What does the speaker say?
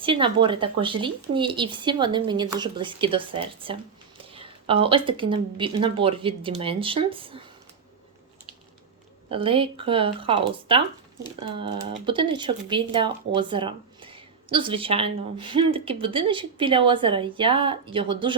Всі набори також літні, і всі вони мені дуже близькі до серця. Ось такий набор від Dimensions. Lake House, да? Будиночок біля озера. Ну, звичайно, такий будиночок біля озера, я його дуже